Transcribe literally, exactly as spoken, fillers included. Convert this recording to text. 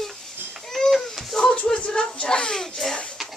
It's all twisted up, Jack. Jack.